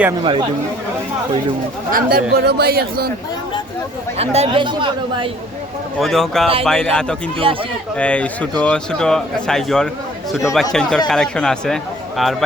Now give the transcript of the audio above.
আমি মারি দিমু, কই দিমু। আমরার বড় ভাই একজন, আমরার বেশি বড় ভাই। ও দেখউক্কা, ভাইর আতো কিন্তু এই ছোট ছোট সাইজর ছোট বাচ্চাইন্তর কালেকশন আছে। আর।